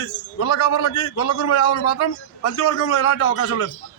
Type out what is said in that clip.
గొల్ల కాపర్లకి, గొల్ల కురుమ యాదవులకు మాత్రం మంత్రివర్గంలో ఎలాంటి అవకాశం లేదు.